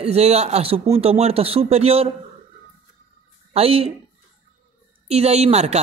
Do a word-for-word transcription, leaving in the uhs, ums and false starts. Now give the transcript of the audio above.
Llega a su punto muerto superior, ahí, y de ahí marcar.